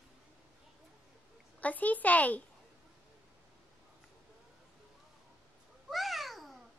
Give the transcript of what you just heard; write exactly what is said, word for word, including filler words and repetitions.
What's he say? Wow!